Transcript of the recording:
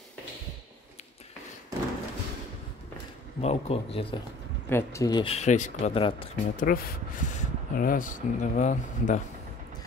Балкон где-то 5-6 квадратных метров. Раз, два, да.